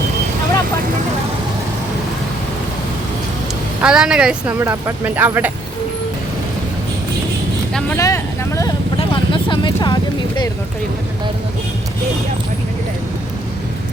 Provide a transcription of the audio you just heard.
നമ്മുടെ അപ്പാർട്ട്മെന്റ്. അതാണ് ഗൈസ് നമ്മുടെ അപ്പാർട്ട്മെന്റ് അവിടെ. നമ്മള് ഇവിടെ വന്ന സമയത്ത് ആദ്യം ഇവിടെ ആയിരുന്നു കേട്ടോ ഇരുന്നിട്ടുണ്ടായിരുന്നത്. ഈ അപ്പാർട്ട്മെന്റിലായിരുന്നു.